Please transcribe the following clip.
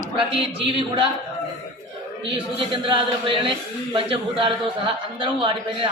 ప్రతి జీవి కూడా ఈ సూర్యచంద్రాదులపైనే పంచభూతాలతో సహా అందరం వాటిపైనే.